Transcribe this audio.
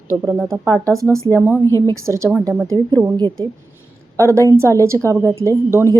तोपर्यंत आता पाटाच नसल्यामुळं हे मिक्सरच्या भांड्यामध्ये मी फिरवून घेते. अर्धा इंच आल्याचे काप घातले, 2.